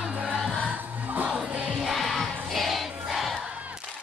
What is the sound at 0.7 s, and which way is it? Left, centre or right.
Music, right.